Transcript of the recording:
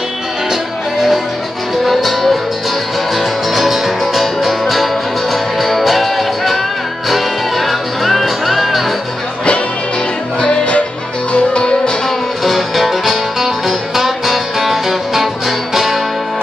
(no speech)